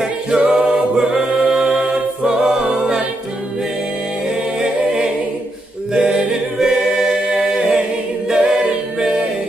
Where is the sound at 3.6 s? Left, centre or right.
Centre.